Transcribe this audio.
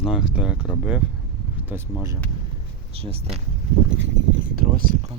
Знаю, хто як робив, хтось може чисто тросиком.